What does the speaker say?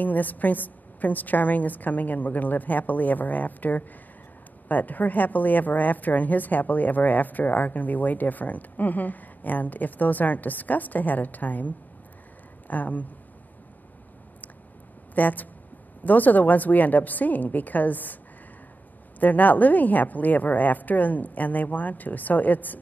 This Prince Charming is coming and we're going to live happily ever after. But her happily ever after and his happily ever after are going to be way different. And if those aren't discussed ahead of time, those are the ones we end up seeing because they're not living happily ever after and they want to. So it's